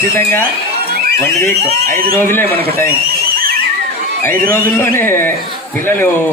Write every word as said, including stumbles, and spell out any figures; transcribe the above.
ఖచ్చితంగా one week, ఐదు రోజులే మనకు టైం. ఐదు రోజుల్లోనే పిల్లలు.